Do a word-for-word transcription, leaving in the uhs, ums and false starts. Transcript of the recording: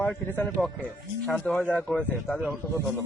আমার পিটিশনের পক্ষে শান্তভাবে যারা করেছে তাদের অসংখ্য ধন্যবাদ।